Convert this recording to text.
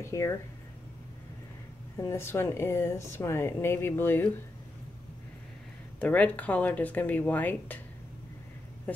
Here. And this one is my navy blue. The red collared is going to be white.